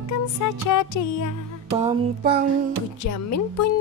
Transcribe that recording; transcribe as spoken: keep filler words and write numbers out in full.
Kan saja dia. Pam pam. Ku jamin punya.